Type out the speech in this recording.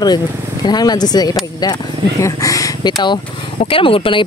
Kinahanglan jud sila ipahigda. Bitaw. Okay ra man gud pa nang.